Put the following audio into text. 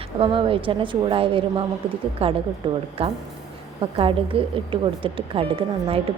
അപ്പോൾ നമ്മൾ വെളിച്ചെണ്ണ ചൂടായി വരുമ്പോൾ നമുക്കിതിലേക്ക് കടുക് ഇട്ട് കൊടുക്കാം. അപ്പോൾ കടുക് ഇട്ട് കൊടുത്തിട്ട് കടുക് നന്നായിട്ട്